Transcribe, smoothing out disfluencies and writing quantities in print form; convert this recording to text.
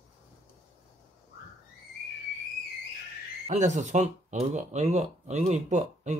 앉아서 손. 어이구, 어이구, 어이구, 이뻐. 어이구.